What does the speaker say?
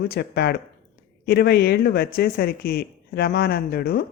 చెప్పాడు. 20 ఏళ్లు వచ్చేసరికి రమానందుడు